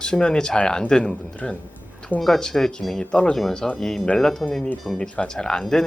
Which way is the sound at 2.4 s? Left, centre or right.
Centre.